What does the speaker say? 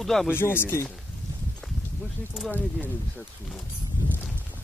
Куда мы Жесткий. Денемся? Мы ж никуда не денемся отсюда.